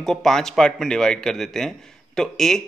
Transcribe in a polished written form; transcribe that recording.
को 5 पार्ट में डिवाइड कर देते हैं। तो एक